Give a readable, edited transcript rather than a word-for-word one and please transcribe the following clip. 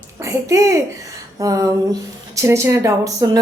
అయితే చిన్న చిన్న డౌట్స్ ఉన్నా.